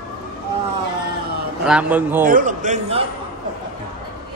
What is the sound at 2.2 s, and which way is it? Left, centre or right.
Speech, right.